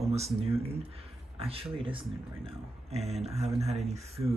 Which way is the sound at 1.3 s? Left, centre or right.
Centre.